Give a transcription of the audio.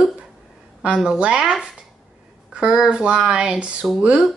On the left, curved line, swoop.